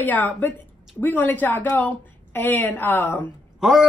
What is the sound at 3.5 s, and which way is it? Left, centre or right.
Speech, centre.